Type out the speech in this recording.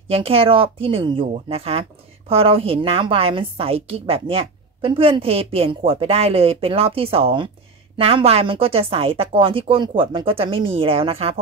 ยังแค่รอบที่1อยู่นะคะพอเราเห็นน้ำไวน์มันใสกิ๊กแบบเนี้ยเพื่อนๆเทเปลี่ยนขวดไปได้เลยเป็นรอบที่2น้ำไวน์มันก็จะใสตะกอนที่ก้นขวดมันก็จะไม่มีแล้วนะคะ